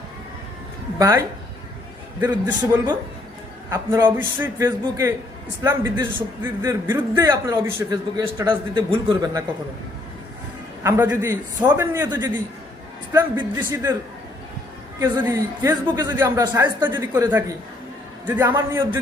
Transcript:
ভাইদের উদ্দেশ্য বলবো, আপনারা অবশ্যই ফেসবুকে ইসলাম বিদ্বেষী শক্তিদের বিরুদ্ধেই আপনারা অবশ্যই ফেসবুকে স্ট্যাটাস দিতে ভুল করবেন না কখনো। আমরা যদি সবের নিয়ত যদি ইসলাম বিদ্বেষীদের কে যদি ফেসবুকে যদি আমরা সাহায্য যদি করে থাকি, যদি আমার নিয়ত যদি